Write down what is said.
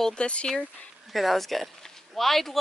Hold this here. Okay, that was good. Wide.